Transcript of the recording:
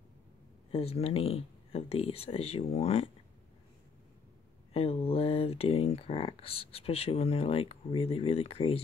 As many of these as you want. I love doing cracks, especially when they're like really, really crazy.